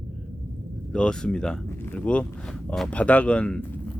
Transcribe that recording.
넣었습니다. 그리고 바닥은